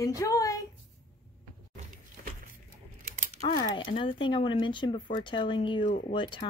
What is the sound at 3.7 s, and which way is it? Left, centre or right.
Speech, left.